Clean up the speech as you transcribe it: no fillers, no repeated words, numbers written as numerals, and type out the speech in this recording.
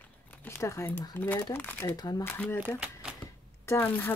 ich da reinmachen werde, dran machen werde. Dann habe